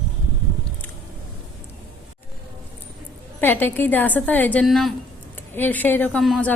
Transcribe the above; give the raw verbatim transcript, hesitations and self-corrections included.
পেটে কি আছে তো এই জন্য এর সেই রকম মজা।